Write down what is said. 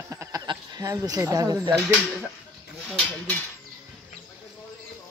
Habis sila dagat. Alvin.